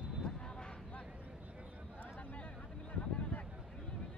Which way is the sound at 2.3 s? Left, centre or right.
Left.